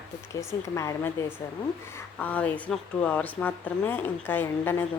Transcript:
ఉతికేసి ఇంకా మేడ మీద వేసాను. వేసిన ఒక 2 అవర్స్ మాత్రమే ఇంకా ఎండ అనేది.